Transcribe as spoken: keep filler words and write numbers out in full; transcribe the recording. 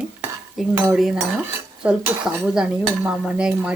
ಈಗ ನೋಡಿ, ನಾನು ಸ್ವಲ್ಪ ಸಾಬುದಾಣಿ ಮನ್ಯಾಗ ಮಾಡಿ.